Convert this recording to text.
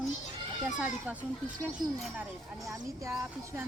त्या साडीपासून पिशव्या शिवून देणार आहे आणि आम्ही त्या पिशव्या.